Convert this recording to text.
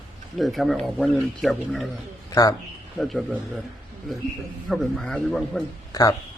เลขทำให้ออกวันนี้เชื่อผมแล้วเลย ครับ ถ้าจดเลยเลยเขาเป็นมหาอยู่บางคน ครับ